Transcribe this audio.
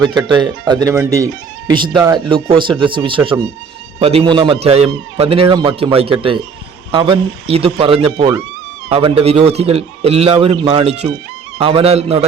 വയ്ക്കട്ടെ. അതിനുവേണ്ടി വിശുദ്ധ ലൂക്കോസ് എഴുതിയ സുവിശേഷം 13-ാം അധ്യായം 17-ാം വാക്യം വായിക്കട്ടെ. അവൻ ഇത് പറഞ്ഞപ്പോൾ അവന്റെ വിരോധികൾ എല്ലാവരും നാണിച്ചു. അവനാൽ.